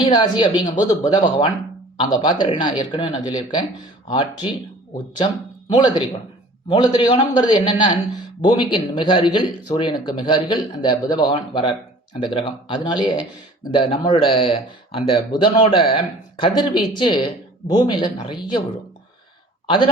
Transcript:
ராசி அப்படிங்கும்போது புத பகவான் அங்கே பார்த்தீங்கன்னா ஏற்கனவே நான் சொல்லியிருக்கேன், ஆட்சி, உச்சம், மூலத்திரிகோணம். மூலத்திரிகோணம்ங்கிறது என்னென்னா பூமிக்கு மிக அருகில், சூரியனுக்கு மிக அருகில் அந்த புத பகவான் வரார், அந்த கிரகம். அதனாலேயே இந்த நம்மளோட அந்த புதனோட கதிர்வீச்சு பூமியில் நிறைய விழும்.